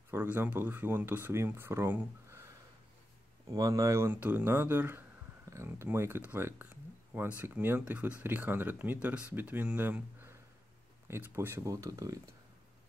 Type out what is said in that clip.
For example, if you want to swim from one island to another and make it like one segment, if it's 300 meters between them, it's possible to do it.